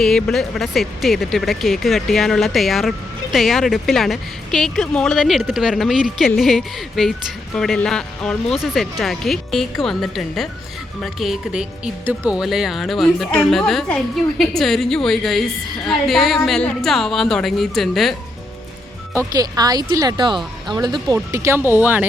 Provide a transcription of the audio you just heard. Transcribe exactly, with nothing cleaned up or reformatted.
Table ഇവിടെ set ചെയ്തിട്ട് ഇവിടെ കേക്ക് കട്ട് ചെയ്യാനുള്ള തയ്യാറ് തയ്യാറെടുപ്പിലാണ്. കേക്ക് മോള് തന്നെ എടുത്തിട്ട് വരണം, ഇരിക്കല്ലേ, വെയിറ്റ്. അപ്പോൾ ഇവിടെ എല്ലാം ഓൾമോസ്റ്റ് സെറ്റാക്കി. കേക്ക് വന്നിട്ടുണ്ട്. നമ്മളെ കേക്ക് ദേ ഇതുപോലെയാണ് വന്നിട്ടുള്ളത്. ചരിഞ്ഞു പോയി ഗൈസ്, ദേ മെൽറ്റ് ആവാൻ തുടങ്ങിയിട്ടുണ്ട്. ഓക്കെ, ആയിട്ടില്ല കേട്ടോ, നമ്മളിത് പൊട്ടിക്കാൻ പോവാണ്.